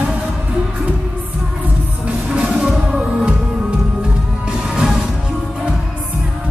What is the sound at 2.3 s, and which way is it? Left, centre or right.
Music, right.